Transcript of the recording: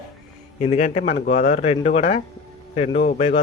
ఎందుకంటే మన గోదావరి రెండు కూడా రెండు ఉభయ.